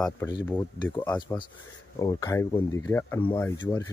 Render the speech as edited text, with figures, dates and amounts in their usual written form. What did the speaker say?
रात पड़ रही बहुत, देखो आसपास और खाए भी कोनी दिख रहा। और मैं आई बार।